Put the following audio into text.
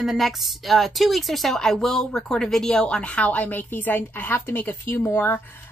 In the next 2 weeks or so, I will record a video on how I make these. I have to make a few more.